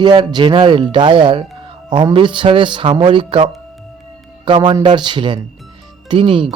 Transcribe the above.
General Dier অমৃতসরের সামরিক commander ছিলেন। তিনি।